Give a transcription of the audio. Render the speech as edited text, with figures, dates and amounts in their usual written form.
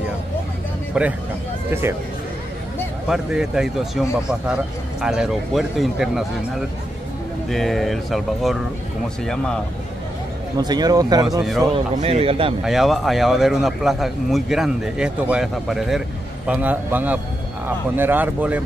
Fresca. Es cierto. Parte de esta situación va a pasar al aeropuerto internacional de El Salvador, ¿cómo se llama? Monseñor Oscar Alonso Romero y Galdame. Allá va a haber una plaza muy grande. Esto va a desaparecer. Van a poner árboles.